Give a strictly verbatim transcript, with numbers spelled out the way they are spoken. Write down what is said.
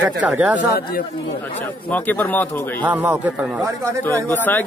चढ़ गया साहब। अच्छा, मौके पर मौत हो गई। हाँ, मौके पर मौत। तो गुस्सा।